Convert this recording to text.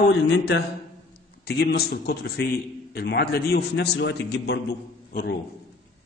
حاول ان انت تجيب نصف القطر في المعادلة دي، وفي نفس الوقت تجيب برضو ال rho.